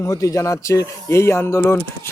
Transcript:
সংহতি জানাচ্ছে। এই আন্দোলন।